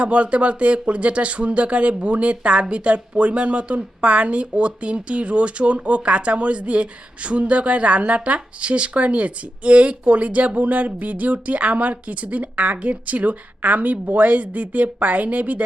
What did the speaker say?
বলতে বলতে কলিজাটা সুন্দর করে বুনে তার ভিতর পরিমাণ মতন পানি ও 3টি রসুন ও কাঁচামরিচ দিয়ে সুন্দর করে রান্নাটা শেষ করে নিয়েছি। এই কলিজা বোনার ভিডিওটি আমার কিছুদিন আগের ছিল, আমি ভয়েস দিতে পারি না বিধায়।